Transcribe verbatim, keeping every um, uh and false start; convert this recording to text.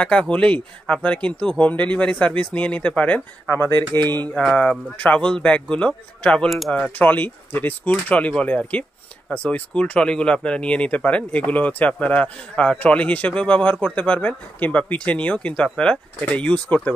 টাকা হলেই আপনারা কিন্তু home delivery service নিয়ে নিতে পারেন আমাদের এই ট্রাভেল ব্যাগগুলো, ট্রাভেল ট্রলি, যেটা স্কুল ট্রলি বলে আর কি। সো স্কুল ট্রলিগুলো আপনারা নিয়ে নিতে পারেন। এগুলো হচ্ছে আপনারা ট্রলি হিসেবেও ব্যবহার করতে পারবেন কিংবা পিঠে নিয়েও কিন্তু আপনারা এটা ইউজ করতে পারবেন।